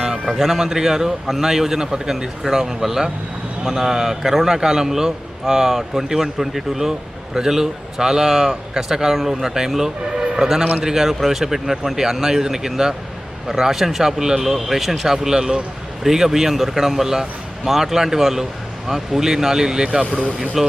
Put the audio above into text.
ప్రధానమంత్రి గారు అన్నా యోజన పథకం తీసుకురావడం వల్ల మన కరోనా కాలంలో 21-22లో ప్రజలు చాలా కష్టకాలంలో ఉన్న టైంలో ప్రధానమంత్రి గారు ప్రవేశపెట్టినటువంటి అన్నా యోజన కింద రేషన్ షాపులలో ఫ్రీగా బియ్యం దొరకడం వల్ల మా అట్లాంటి వాళ్ళు కూలీ నాలి లేక అప్పుడు ఇంట్లో.